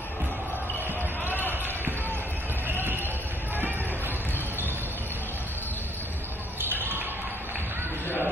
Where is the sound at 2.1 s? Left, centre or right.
Right.